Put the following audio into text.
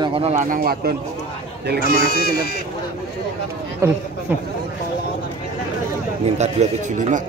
Kono lanang wadon. Nama asli sinten? Minta 275.